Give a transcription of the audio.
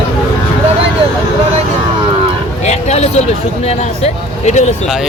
একটা হলে চলবে, শুকনো এনা আছে, এটা হলে চলবে। হ্যাঁ।